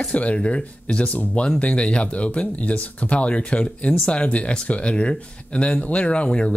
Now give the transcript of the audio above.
Xcode editor is just one thing that you have to open. You just compile your code inside of the Xcode editor, and then later on when you're